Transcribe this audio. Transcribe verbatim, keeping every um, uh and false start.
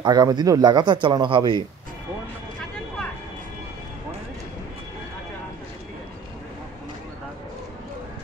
আগামী দিনেও লাগাতার চালানো হবে।